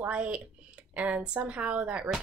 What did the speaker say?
Light, and somehow that Rick